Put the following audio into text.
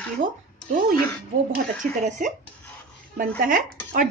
हो तो ये वो बहुत अच्छी तरह से बनता है। और।